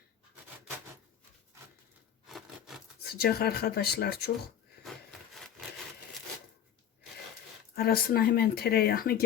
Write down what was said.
Sıcak arkadaşlar çok. Arasına hemen tereyağını.